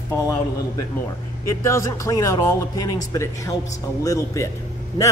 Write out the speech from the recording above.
Fall out a little bit more. It doesn't clean out all the pinnings, but it helps a little bit.